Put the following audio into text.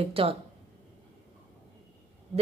จด